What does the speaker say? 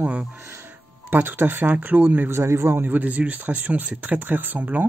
Pas tout à fait un clone, mais vous allez voir au niveau des illustrations, c'est très très ressemblant.